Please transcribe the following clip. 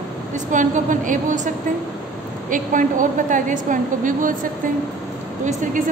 तो इस पॉइंट को अपन ए बोल सकते हैं। एक पॉइंट और बता दिया, इस पॉइंट को बी बोल सकते हैं। तो इस तरीके से।